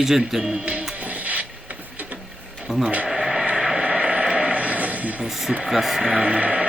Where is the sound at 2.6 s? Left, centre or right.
Centre.